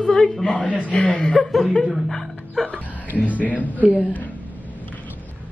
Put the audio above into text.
Like, Mama just came in. Like, what are you doing? Can you see him? Yeah.